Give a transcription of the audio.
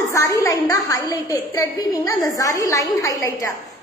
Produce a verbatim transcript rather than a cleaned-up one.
Zari line தான் ஹைலைட்டே. Thread வீவிங்ல அந்த zari line highlight.